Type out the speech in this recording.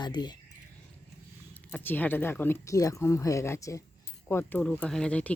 দিয়ে। আর চেহারাটা দেখো না কীরকম হয়ে গেছে, কত রোগা হয়ে গেছে। ঠিক।